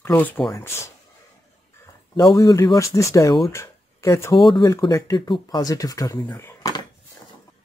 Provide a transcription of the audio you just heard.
Close points. Now we will reverse this diode. Cathode will connect it to positive terminal.